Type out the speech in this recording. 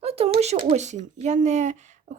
Ну, тому що осінь. Я не